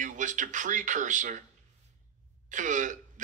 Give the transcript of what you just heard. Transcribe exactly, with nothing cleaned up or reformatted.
Was the precursor to.